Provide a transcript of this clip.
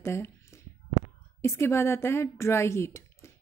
है। इसके बाद आता है ड्राई हीट।